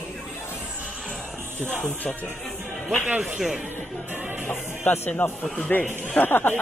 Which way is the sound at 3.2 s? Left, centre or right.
Centre.